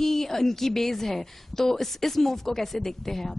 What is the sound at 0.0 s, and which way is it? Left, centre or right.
A man's voice, centre.